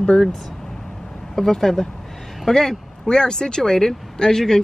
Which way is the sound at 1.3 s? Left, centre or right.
Centre.